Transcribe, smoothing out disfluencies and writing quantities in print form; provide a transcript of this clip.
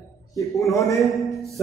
कि उन्होंने।